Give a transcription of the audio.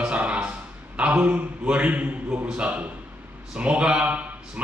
Basarnas tahun 2021. Semoga.